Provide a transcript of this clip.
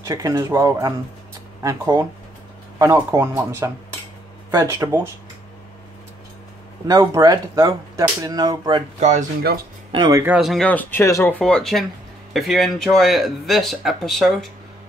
Chicken as well, and corn. Oh, not corn, what I'm saying. Vegetables. No bread, though. Definitely no bread, guys and girls. Anyway, guys and girls, cheers all for watching. If you enjoy this episode,